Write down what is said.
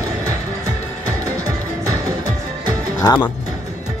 Ah, man.